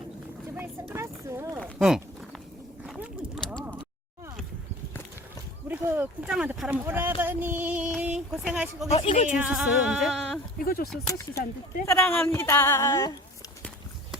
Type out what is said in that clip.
저번에 선글라스 응. 이런 거 있죠. 우리 그 국장한테 바람 오라버니 고생하시고 계시네요. 이걸 줬었어요, 언제? 이거 줬었어 시산들 때? 사랑합니다.